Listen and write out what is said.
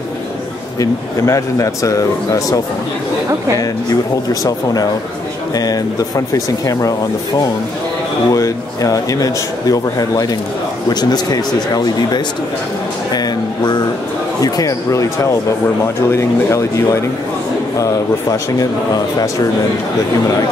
Imagine that's a cell phone. Okay. And you would hold your cell phone out, and the front-facing camera on the phone would image the overhead lighting, which in this case is LED based. And you can't really tell, but we're modulating the LED lighting. We're flashing it faster than the human eye.